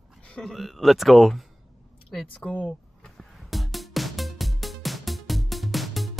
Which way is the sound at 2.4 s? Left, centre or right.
Left.